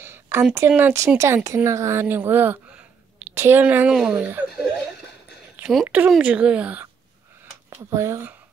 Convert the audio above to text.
안테나 진짜 안테나가 아니고요. 재현하는 겁니다. 좀 움직여요. 봐봐요.